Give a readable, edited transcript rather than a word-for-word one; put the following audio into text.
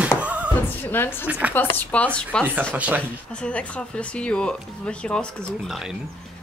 20, 29 gepasst, Spaß, Spaß. Ja, wahrscheinlich. Hast du jetzt extra für das Video welche rausgesucht? Nein.